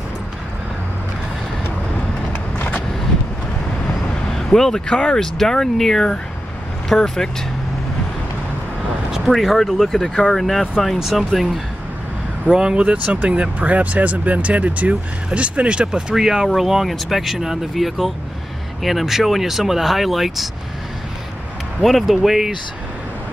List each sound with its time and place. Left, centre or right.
4.3 s speech: centre
9.3 s speech: centre
10.3 s speech: centre
12.5 s speech: right
12.9 s speech: right
16.2 s speech: centre
21.8 s speech: centre